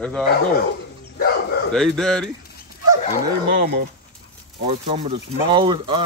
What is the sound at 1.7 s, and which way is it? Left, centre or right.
Speech, centre.